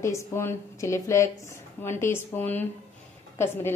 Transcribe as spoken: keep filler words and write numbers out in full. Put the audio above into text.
Teaspoon chilli flakes, one teaspoon Kashmiri.